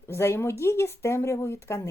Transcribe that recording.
Взаємодіє з темрявою тканини.